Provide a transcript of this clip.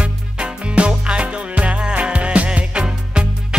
No, I don't like.